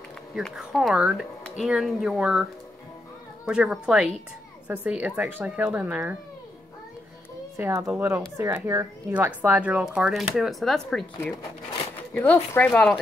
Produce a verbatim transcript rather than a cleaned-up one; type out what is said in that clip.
Your card in your whichever plate. So see, it's actually held in there. See how the little, see right here, you like slide your little card into it. So that's pretty cute. Your little spray bottle.